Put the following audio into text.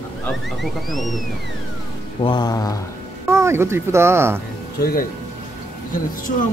아코 카페 먹어도. 와. 아, 이것도 이쁘다. 네, 저희가 이전에 수초나무.